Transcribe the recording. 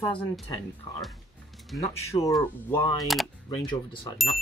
2010 car. I'm not sure why Range Rover decided not